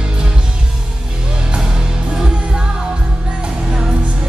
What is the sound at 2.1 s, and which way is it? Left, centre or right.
Music, centre.